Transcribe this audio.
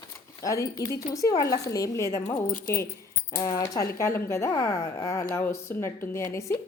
ఇది చూసి వాళ్ళు అసలు ఏం లేదమ్మా, ఊరికే చలికాలం కదా అలా వస్తున్నట్టుంది అనేసి.